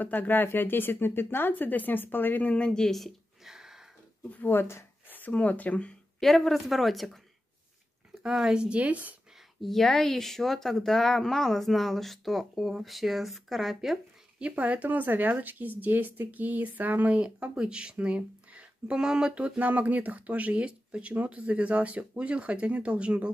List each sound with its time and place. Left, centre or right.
0.0 s speech: left
1.5 s speech: left
2.5 s speech: left
2.8 s speech: centre
3.4 s a sound: centre
5.3 s speech: left
6.1 s speech: centre
8.4 s speech: centre
8.6 s speech: right
9.6 s speech: centre
14.5 s speech: right
17.2 s speech: right
18.9 s speech: centre
19.3 s speech: right